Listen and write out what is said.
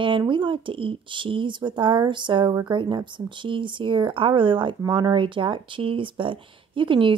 And we like to eat cheese with ours, so we're grating up some cheese here. I really like Monterey Jack cheese, but you can use